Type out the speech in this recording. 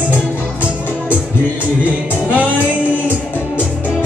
Ay.